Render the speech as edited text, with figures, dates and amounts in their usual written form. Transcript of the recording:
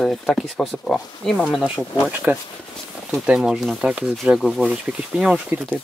W taki sposób, o, i mamy naszą półeczkę. Tutaj można tak z brzegu włożyć jakieś pieniążki, tutaj.